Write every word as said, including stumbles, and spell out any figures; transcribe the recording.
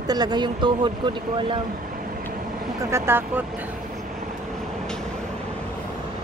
Talaga yung tuhod ko, di ko alam. Nakakatakot.